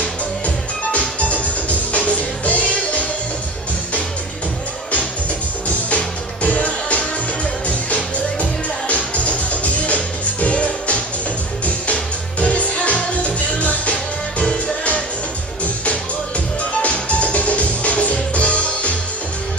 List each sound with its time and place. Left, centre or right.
0.9 s music: left
5.9 s music: left
16.8 s music: left